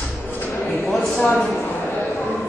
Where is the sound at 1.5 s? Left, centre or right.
Left.